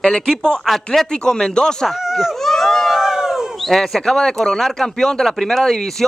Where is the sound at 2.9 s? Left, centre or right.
Centre.